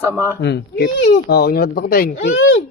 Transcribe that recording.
Sama. Oh, huwag niyo tatakutin.